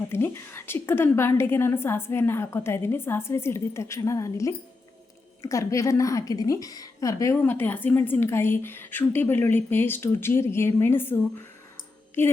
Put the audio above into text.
ಚಿಕ್ಕದೊಂದು ಬಾಂಡೆಗೆ ನಾನು ಸಾಸಿವೆಯನ್ನು ಹಾಕೋತಾ ಇದ್ದೀನಿ. ಸಾಸಿವೆ ಸಿಡಿದ ತಕ್ಷಣ ನಾನಿಲ್ಲಿ ಕರಿಬೇವನ್ನು ಹಾಕಿದ್ದೀನಿ. ಕರಿಬೇವು ಮತ್ತು ಹಸಿಮೆಣಸಿನ್ಕಾಯಿ, ಶುಂಠಿ ಬೆಳ್ಳುಳ್ಳಿ ಪೇಸ್ಟು, ಜೀರಿಗೆ, ಮೆಣಸು.